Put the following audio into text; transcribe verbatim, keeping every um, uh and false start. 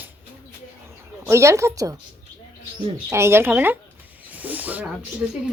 ওই জল খাচ্ছ? কেন এই জল খাবে না?